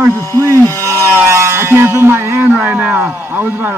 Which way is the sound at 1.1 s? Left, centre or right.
Right.